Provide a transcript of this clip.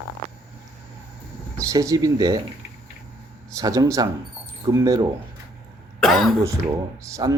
새 집인데 사정상 급매로 나온 것으로 싼.